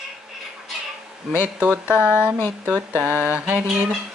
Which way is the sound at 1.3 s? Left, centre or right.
Right.